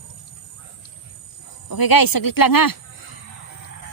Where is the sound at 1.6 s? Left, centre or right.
Left.